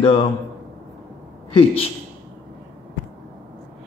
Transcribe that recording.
H.